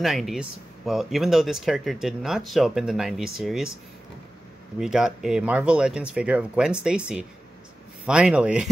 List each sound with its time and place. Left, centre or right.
0.0 s speech: centre
4.7 s speech: centre